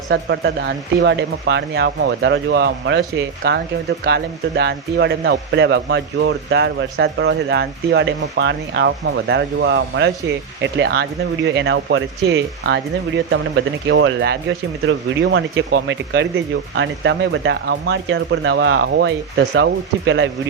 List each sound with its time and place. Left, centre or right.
0.1 s speech: right